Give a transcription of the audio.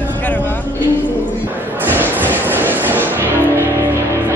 الكرهبة.